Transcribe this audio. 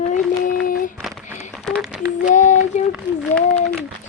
Böyle. Çok güzel, çok güzel.